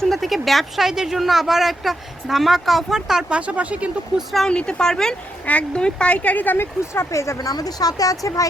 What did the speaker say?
থেকে ব্যবসায়ীদের জন্য আবার একটা ধামাকা অফার, তার পাশাপাশি কিন্তু খুচরাও নিতে পারবেন, একদমই পাইকারি দামে খুচরা পেয়ে যাবেন। আমাদের সাথে আছে ভাই।